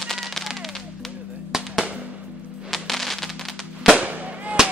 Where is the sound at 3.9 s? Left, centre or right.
Right.